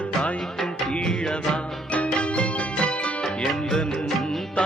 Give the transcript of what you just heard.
தாய்க்கும் கீழதான். எந்த.